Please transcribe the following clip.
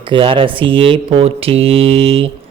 அரசியே போற்றி.